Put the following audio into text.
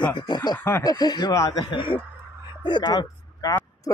ये बात है। काम।